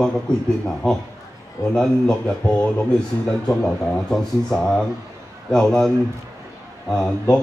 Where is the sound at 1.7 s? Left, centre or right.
Centre.